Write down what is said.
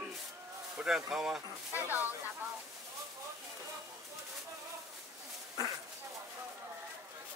不蘸汤吗？带走，打包。